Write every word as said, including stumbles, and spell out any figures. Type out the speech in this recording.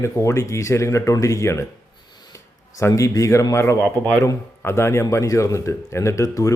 കോടി കീശയിലിങ്ങനെ ഇട്ടുകൊണ്ടിരിക്കുകയാണ് സംഘി ഭീകരന്മാരുടെ വാപ്പമാരും അദാനി അംബാനി ചേർന്നിട്ട്. എന്നിട്ട് തുരു.